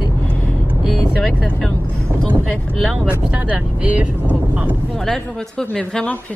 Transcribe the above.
Et c'est vrai que ça fait un goût. Donc bref, là on va plus tard d'arriver, je vous reprends. Bon là je vous retrouve mais vraiment plus.